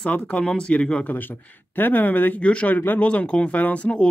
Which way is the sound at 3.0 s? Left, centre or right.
Left.